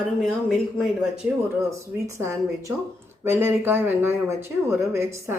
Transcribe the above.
அருமையாக milk made வச்சு ஒரு ஸ்வீட் சாண்ட்விச்சும் வெள்ளரிக்காய் வெங்காயம் வச்சு ஒரு வெஜ்.